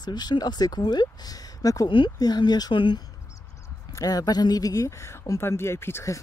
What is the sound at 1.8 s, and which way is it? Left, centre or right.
Speech, left.